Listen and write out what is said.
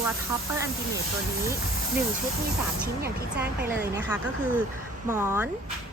ตัว Topper Ultimate ตัวนี้ 1 ชุดมี 3 ชิ้นอย่างที่แจ้งไปเลยนะคะ ก็คือหมอน